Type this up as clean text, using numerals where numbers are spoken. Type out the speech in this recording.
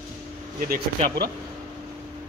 ये देख सकते हैं आप पूरा।